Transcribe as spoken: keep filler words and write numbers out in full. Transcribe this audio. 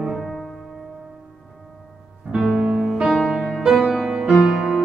(no speech)